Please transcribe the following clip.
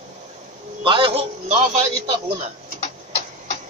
Bairro Nova Itabuna.